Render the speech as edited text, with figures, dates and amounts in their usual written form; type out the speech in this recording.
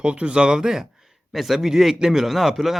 Portföy zararda ya. Mesela videoya eklemiyorlar. Ne yapıyorlar?